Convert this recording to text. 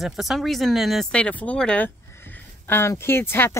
And for some reason in the state of Florida, kids have to